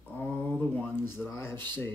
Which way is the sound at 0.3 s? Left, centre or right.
Centre.